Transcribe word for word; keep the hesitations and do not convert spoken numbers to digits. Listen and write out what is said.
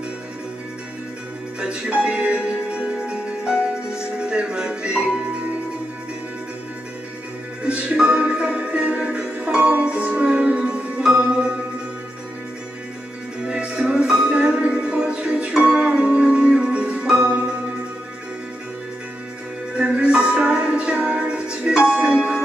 But your beard someday might be. But you woke up in a cold sweat on the floor, next to a family portrait drawn when you were four, and beside a jar of toothpick.